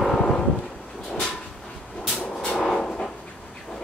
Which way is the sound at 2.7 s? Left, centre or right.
Centre.